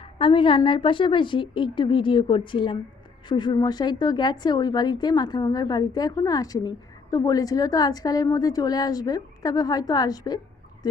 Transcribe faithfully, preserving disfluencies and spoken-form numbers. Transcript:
আমি রান্নার পাশাপাশি একটু ভিডিও করছিলাম। শ্বশুরমশাই তো গেছে ওই বাড়িতে, মাথাভাঙ্গার বাড়িতে এখনও আসেনি। তো বলেছিল তো আজকালের মধ্যে চলে আসবে, তবে হয়তো আসবে।